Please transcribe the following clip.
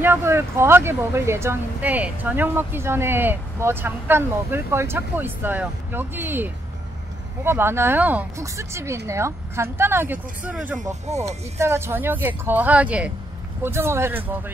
저녁을 거하게 먹을 예정인데 저녁 먹기 전에 뭐 잠깐 먹을 걸 찾고 있어요. 여기 뭐가 많아요. 국수집이 있네요. 간단하게 국수를 좀 먹고 이따가 저녁에 거하게 고등어회를 먹을.